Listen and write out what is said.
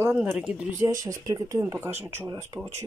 Ладно, дорогие друзья, сейчас приготовим, покажем, что у нас получилось.